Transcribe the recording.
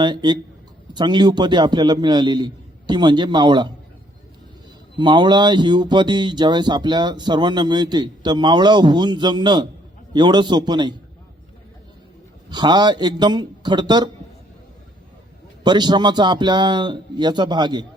एक चांगली उपाधी आपल्याला मिळालेली, ती म्हणजे मावळा. मावळा ही उपाधी ज्यावेळेस आपल्या सर्वांना मिळते, तर मावळा होऊन जगणं एवढं सोपं नाही. हा एकदम खडतर परिश्रमाचा आपल्या याचा भाग आहे.